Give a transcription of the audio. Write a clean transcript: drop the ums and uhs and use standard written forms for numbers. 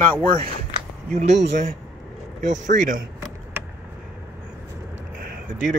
Not worth you losing your freedom. The dealer.